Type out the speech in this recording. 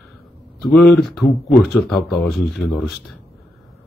Зүгээр л төвөггүй очоод тав даваа шинжилгээнд орно шүү дээ.